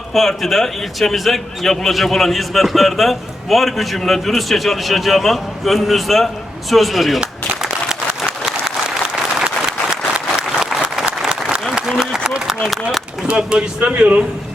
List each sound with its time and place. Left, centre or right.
0.1 s a man's voice: centre
8.3 s applause: centre
11.7 s a sound: centre
13.3 s speech: centre